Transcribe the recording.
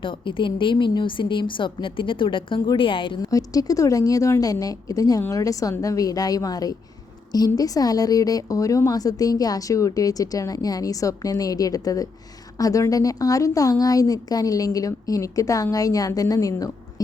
ഇത് എന്റെയും മിന്നൂസിന്റെയും സ്വപ്നത്തിന്റെ തുടക്കം കൂടിയായിരുന്നു. ഒറ്റയ്ക്ക് തുടങ്ങിയതുകൊണ്ട് തന്നെ ഇത് ഞങ്ങളുടെ സ്വന്തം വീടായി മാറി. എന്റെ സാലറിയുടെ ഓരോ മാസത്തെയും ക്യാഷ് കൂട്ടി വെച്ചിട്ടാണ് ഞാൻ ഈ സ്വപ്നം നേടിയെടുത്തത്. അതുകൊണ്ട് തന്നെ ആരും താങ്ങായി നിൽക്കാനില്ലെങ്കിലും എനിക്ക് താങ്ങായി ഞാൻ തന്നെ നിന്നു.